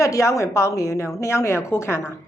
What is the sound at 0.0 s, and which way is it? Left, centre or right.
A woman's voice, left.